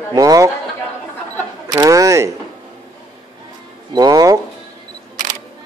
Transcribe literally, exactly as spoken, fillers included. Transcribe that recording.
Một, hai, một.